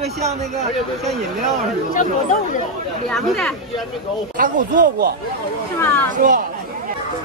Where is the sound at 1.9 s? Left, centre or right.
Left.